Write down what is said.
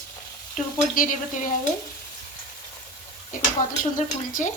একটু উপর দিয়ে দেবো তেলে হবে। দেখুন কত সুন্দর ফুলছে।